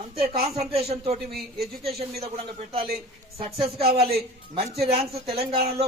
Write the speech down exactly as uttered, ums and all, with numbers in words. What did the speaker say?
అంతే కాన్సన్ట్రేషన్ తోటి మీ ఎడ్యుకేషన్ మీద కూడా పెట్టాలి, సక్సెస్ కావాలి, మంచి ర్యాంక్స్ తెలంగాణలో.